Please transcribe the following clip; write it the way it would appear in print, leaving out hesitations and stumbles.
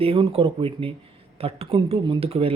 దేవుని కొరకు వీటిని తట్టుకుంటూ ముందుకు వెళ్ళ.